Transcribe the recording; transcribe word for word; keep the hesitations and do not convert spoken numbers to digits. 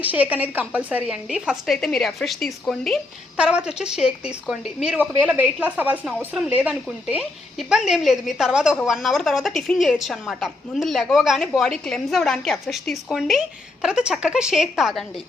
షేక్ అనేది కంపల్సరీ అండి. ఫస్ట్ అయితే మీరు అఫ్రెష్ తీసుకోండి, తర్వాత వచ్చి షేక్ తీసుకోండి. మీరు ఒకవేళ వెయిట్ లాస్ అవ్వాల్సిన అవసరం లేదనుకుంటే ఇబ్బంది ఏం లేదు, మీరు తర్వాత ఒక వన్ అవర్ తర్వాత టిఫిన్ చేయొచ్చు అనమాట. ముందు లెగవగానే బాడీ క్లెన్స్ అవ్వడానికి అఫ్రెష్ తీసుకోండి, తర్వాత చక్కగా షేక్ తాగండి.